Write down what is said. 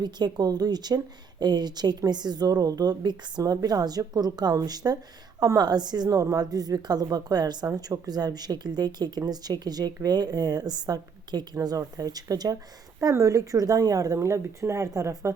Bir kek olduğu için çekmesi zor oldu. Bir kısmı birazcık kuru kalmıştı. Ama siz normal düz bir kalıba koyarsanız çok güzel bir şekilde kekiniz çekecek ve ıslak kekiniz ortaya çıkacak. Ben böyle kürdan yardımıyla bütün her tarafı